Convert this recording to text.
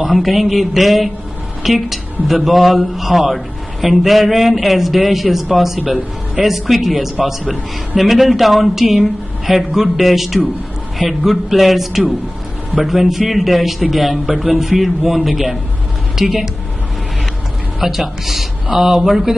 हम कहेंगे they kicked the ball hard and they ran as dash as possible, as quickly as possible. The Middletown team had good dash too, had good players too, but Winfield dash the game, but Winfield won the game. ठीक है। अच्छा, work with.